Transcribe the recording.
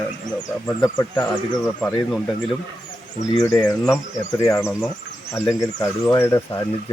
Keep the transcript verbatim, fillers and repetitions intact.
ബന്ധപ്പെട്ട അധികൃതർ പറയുന്നുണ്ടെങ്കിലും പുലിയുടെ എണ്ണം എത്രയാണെന്നോ അല്ലെങ്കിൽ കടുവയുടെ സാന്നിധ്യം.